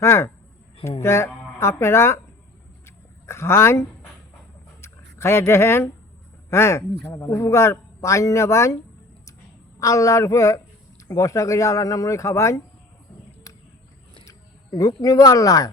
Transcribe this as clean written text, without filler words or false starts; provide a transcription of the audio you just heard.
হ্যাঁ, তা আপনারা খান, খাইয়ে দেখেন, হ্যাঁ, উপকার পাইন না পাইন, আল্লাহর উপরে বসা করে আল্লাহর নাম লই খাবান, রূপ নিব আল্লাহ।